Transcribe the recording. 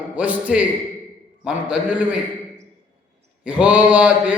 వస్తే మనం ధన్యులమే. యెహోవా.